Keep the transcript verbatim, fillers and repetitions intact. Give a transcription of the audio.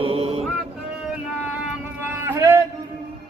Satnam Waheguru.